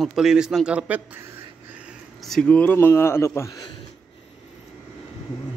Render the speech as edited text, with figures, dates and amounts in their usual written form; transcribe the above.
Magpalinis ng carpet. Siguro mga ano pa.